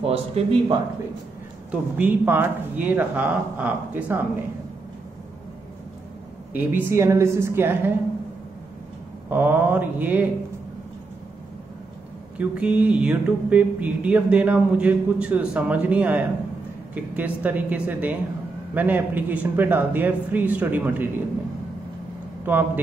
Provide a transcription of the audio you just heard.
First के B part पे। तो बी पार्ट ये रहा आपके सामने। एबीसी एनालिसिस क्या है, और ये क्योंकि YouTube पे पीडीएफ देना मुझे कुछ समझ नहीं आया कि किस तरीके से दें, मैंने एप्लीकेशन पे डाल दिया है free study material में, तो आप।